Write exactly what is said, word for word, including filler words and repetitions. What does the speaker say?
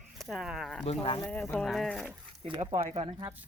จ้า เบื้องหลัง พอแล้ว เบื้องหลัง พอแล้ว ที่เหลือปล่อยก่อนนะครับ